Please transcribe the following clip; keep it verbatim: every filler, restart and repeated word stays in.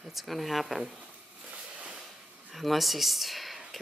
It's gonna happen. Unless he's